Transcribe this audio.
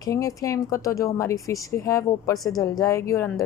रखेंगे फ्लेम को तो जो हमारी फ़िश है वो ऊपर से जल जाएगी और अंदर।